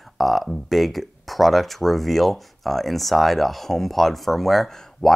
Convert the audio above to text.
big product reveal inside a HomePod firmware.